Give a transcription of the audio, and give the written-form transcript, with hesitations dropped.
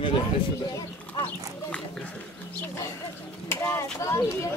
Раз, два, три.